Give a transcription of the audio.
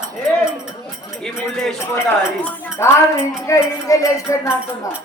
ఈ ముళ్ళు వేసిపోతా అది. కాదు, ఇంటికే లేచిపోయింది అంటున్నా.